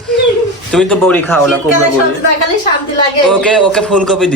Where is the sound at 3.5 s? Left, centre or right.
Centre.